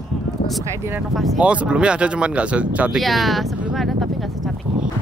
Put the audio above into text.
Baru kayak direnovasi. Oh, sebelumnya ada cuman nggak secantik ini gitu. Sebelumnya ada tapi nggak secantik ini.